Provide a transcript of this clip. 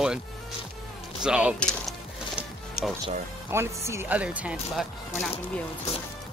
So, oh, sorry. I wanted to see the other tent, but we're not going to be able to.